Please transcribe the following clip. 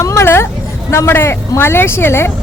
നമ്മള് നമ്മുടെ മലേഷ്യയിലെ